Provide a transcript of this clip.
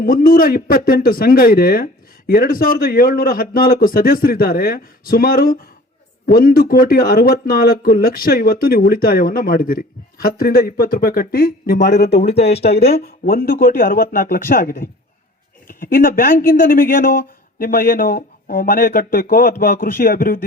328 ಸಂಘ ಇದೆ, 2714 ಸದಸ್ಯರಿದ್ದಾರೆ. ಸುಮಾರು 1 ಕೋಟಿ 64 ಲಕ್ಷ ಇವತ್ತು ನೀವು ಉಳಿತಾಯವನ್ನ ಮಾಡಿದಿರಿ. 10ರಿಂದ 20 ರೂಪಾಯಿ ಕಟ್ಟಿ ನೀವು ಮಾಡಿರುವಂತ ಉಳಿತಾಯ ಎಷ್ಟಾಗಿದೆ? 1 ಕೋಟಿ 64 ಲಕ್ಷ ಆಗಿದೆ. ಇನ್ನು ಬ್ಯಾಂಕಿಂದ ನಿಮಗೇನು ನಿಮ್ಮ ಏನು ಮನೆ ಕಟ್ಟಕ್ಕೋ ಅಥವಾ ಕೃಷಿ ಅಭಿವೃದ್ಧಿ.